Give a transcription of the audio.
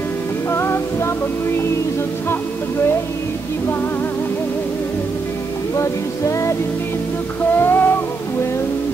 A summer breeze atop the great divide. But you said you'd meet the cold wind.